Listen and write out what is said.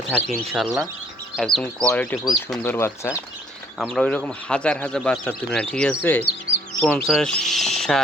থাকি ইনশাল্লাহ। একদম কোয়ালিটিফুল সুন্দর বাচ্চা। আমরা ওই রকম হাজার হাজার বাচ্চা তুলি না, ঠিক আছে? 50, 60।